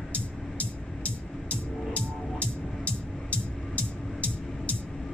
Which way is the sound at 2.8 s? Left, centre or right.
Left.